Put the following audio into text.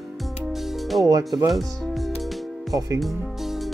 Hello, Electabuzz. Coughing.